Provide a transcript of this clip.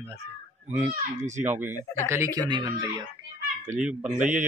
इसी गांव के हैं। ये गली क्यों नहीं बन रही है? गली बन रही है।